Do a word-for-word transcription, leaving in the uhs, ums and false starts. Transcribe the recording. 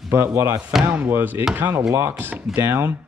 But what I found was it kind of locks down.